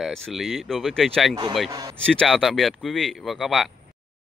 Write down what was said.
Xử lý đối với cây chanh của mình. Xin chào tạm biệt quý vị và các bạn.